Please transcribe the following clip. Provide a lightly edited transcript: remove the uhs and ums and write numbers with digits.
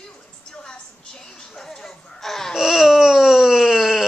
And still have some change left over.